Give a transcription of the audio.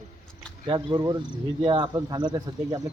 त्याचबरोबर हे जे आपण सांगत आहे सध्या की आपल्या.